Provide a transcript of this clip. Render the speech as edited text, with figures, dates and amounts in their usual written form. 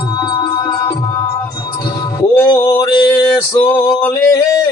ওরে সোলে।